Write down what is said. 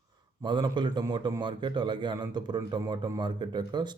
Madanapalle tomato market అలాగే Anantapuram tomato market యొక్క.